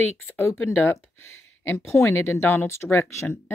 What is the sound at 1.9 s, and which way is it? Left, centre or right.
Speech, left.